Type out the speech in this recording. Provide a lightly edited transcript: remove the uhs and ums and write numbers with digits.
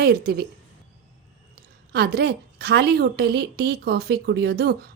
ಇರ್ತೀವಿ. ಆದರೆ ಖಾಲಿ ಹೊಟ್ಟೆಲಿ ಟೀ, ಕಾಫಿ ಕುಡಿಯೋದು.